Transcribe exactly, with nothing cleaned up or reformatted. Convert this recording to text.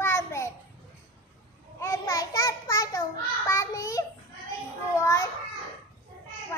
Rabbit. And my cat bunny boy.